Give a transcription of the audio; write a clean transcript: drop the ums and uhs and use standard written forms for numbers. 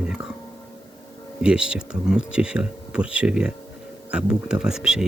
Niego. Wierzcie w to, módlcie się uporczywie, a Bóg do was przyjdzie.